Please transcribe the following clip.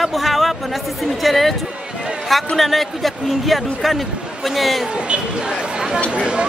Hawapo na sisi michele yetu hakuna anayekuja kuingia dukani kwenye.